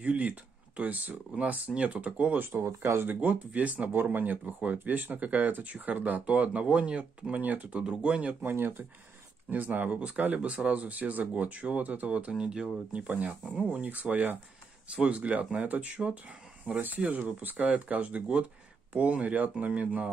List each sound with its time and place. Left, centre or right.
0.0 s speech: right
2.6 s speech: right
3.1 s speech: right
7.8 s speech: right
8.5 s speech: right
9.5 s speech: right; by 12.6 s centre
13.1 s speech: right
17.1 s speech: right
17.6 s speech: right